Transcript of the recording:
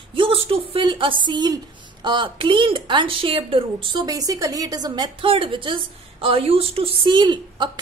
Used to fill a seal cleaned and shaped root. So basically it is a method which is used to seal a